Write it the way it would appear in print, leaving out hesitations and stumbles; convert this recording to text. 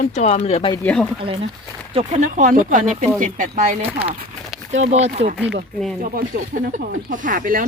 ต้นจอมเหลือใบเดียว อะไรนะ จบพระนครเมื่อก่อนนี้เป็น7-8ใบเลยค่ะ จบจบนี่บ่ แม่น จบจบพระนครพอผ่าไปแล้ว